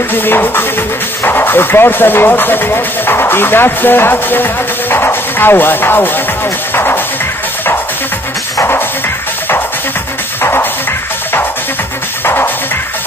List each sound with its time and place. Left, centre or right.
0.1 s music: left
1.2 s speech: left
6.7 s music: left
10.4 s music: left